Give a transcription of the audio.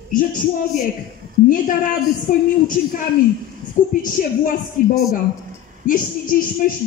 Że człowiek nie da rady swoimi uczynkami wkupić się w łaski Boga. Jeśli dziś myślisz,